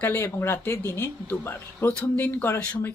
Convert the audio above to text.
সকালে এবং রাতে দিনে দুবার। প্রথম দিন করার সময়।